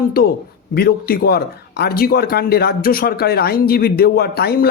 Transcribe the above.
বিরক্তিকর। আরজিকর কাণ্ডে রাজ্য সরকারের আইনজীবীর দেওয়া টাইম।